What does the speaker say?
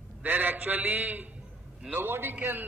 There actually nobody can.